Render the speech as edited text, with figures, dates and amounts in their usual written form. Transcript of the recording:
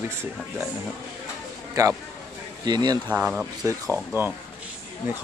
บิ๊กซีหาดใหญ่นะครับ กับ จีเนียนทาวน์นะครับ ซื้อของก็ มี